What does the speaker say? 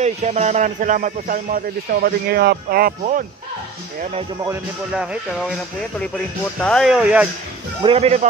Siya, maraming maraming salamat po sa aming mga attendees na umating ngayong hapon. Kaya medyo makulimlim po ang langit, pero okay lang po yan. Tuloy pa rin po tayo. Yan. Muli kami.